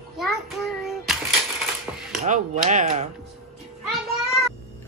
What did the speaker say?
Your turn. Oh, wow.